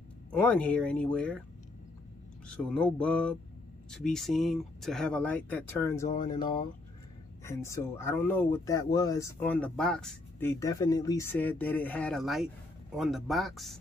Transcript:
on here anywhere. So no bulb to be seen to have a light that turns on and all. And so I don't know what that was on the box. They definitely said that it had a light on the box.